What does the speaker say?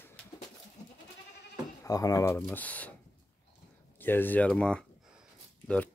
Lahanalarımız. Gez yarma 4.